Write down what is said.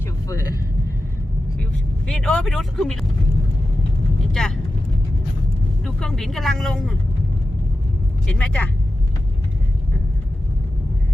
โชเฟอร์ ฟินโอ้ไปดูเครื่องบิน นี่จ้ะ ดูเครื่องบินกำลังลง เห็นไหมจ้ะ